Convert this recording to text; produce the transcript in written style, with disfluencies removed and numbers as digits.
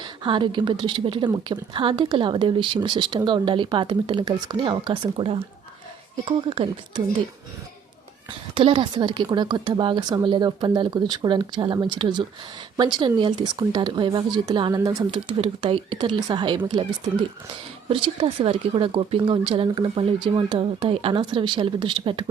ఆరోగ్యంపై దృష్టి పెట్టడం ముఖ్యం. ఆర్థిక లావాదేవీల విషయంలో స్పష్టంగా ఉండాలి. పాత మిత్రులను కలుసుకునే అవకాశం కూడా ఎక్కువగా కనిపిస్తుంది. తులారాశి వారికి కూడా కొత్త భాగస్వాములు లేదా ఒప్పందాలు కుదుర్చుకోవడానికి చాలా మంచి రోజు. మంచి నిర్ణయాలు తీసుకుంటారు. వైవాహిక జీవితంలో ఆనందం, సంతృప్తి పెరుగుతాయి. ఇతరుల సహాయం మీకు లభిస్తుంది. వృశ్చిక రాశి వారికి కూడా గోప్యంగా ఉంచాలనుకున్న పనులు విజయవంతం అవుతాయి. అనవసర విషయాలపై దృష్టి పెట్టకూడదు.